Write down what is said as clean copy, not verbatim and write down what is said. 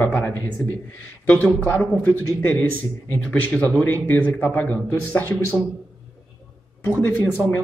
Vai parar de receber. Então tem um claro conflito de interesse entre o pesquisador e a empresa que está pagando. Então esses artigos são, por definição, menos